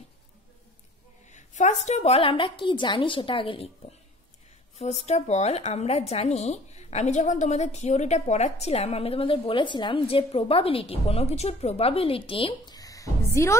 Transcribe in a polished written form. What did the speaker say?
First of all আমরা কি জানি সেটা আগে লিখব। First of all আমরা জানি, আমি যখন তোমাদের থিওরিটা পড়াচ্ছিলাম আমি তোমাদের বলেছিলাম যে প্রবাবিলিটি, কোনো কিছুর প্রবাবিলিটি 0।